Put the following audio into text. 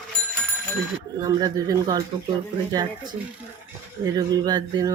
আমরা দুজন গল্প করে করে যাচ্ছি। এই রবিবার দিনও।